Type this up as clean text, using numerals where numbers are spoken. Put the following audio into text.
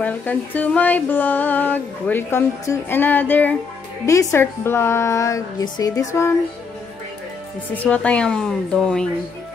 Welcome to my blog. Welcome to another dessert blog. You see this one? This is what I am doing.